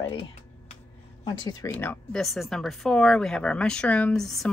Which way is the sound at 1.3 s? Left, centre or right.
Centre.